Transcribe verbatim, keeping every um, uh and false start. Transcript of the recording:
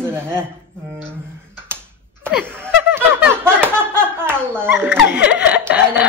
He. Allah. Aynen.